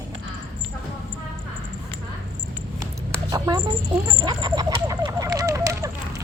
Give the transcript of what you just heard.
เฉพาะค่าผ่านะคะ ออกมา